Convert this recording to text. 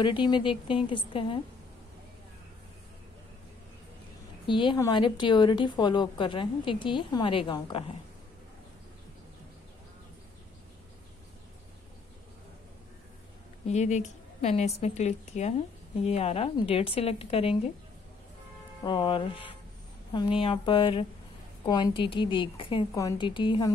Priority में देखते हैं किसका है। ये हमारे priority follow up कर रहे हैं क्योंकि ये हमारे गांव का है। ये देखिए मैंने इसमें क्लिक किया है, ये आ रहा। डेट सिलेक्ट करेंगे और हमने यहाँ पर क्वांटिटी देखें, क्वांटिटी हम।